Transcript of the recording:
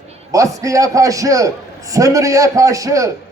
Baskıya karşı, sömürüye karşı.